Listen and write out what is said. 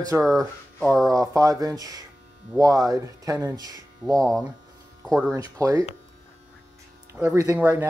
Are 5-inch wide, 10-inch long, 1/4-inch plate. Everything right now.